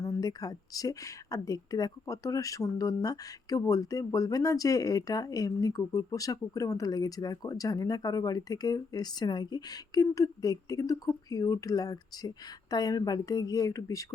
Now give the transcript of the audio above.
আনন্দে খাচ্ছে। আর দেখতে দেখো কতটা সুন্দর না, কেউ বলবে না যে এটা এমনি কুকুর, পোষা কুকুরের মতো লেগেছে। দেখো জানি না কারোর বাড়ি থেকে এসছে নাকি, কিন্তু দেখতে কিন্তু খুব কিউট লাগছে। তাই আমি বাড়িতে গিয়ে একটু বিস্কুট।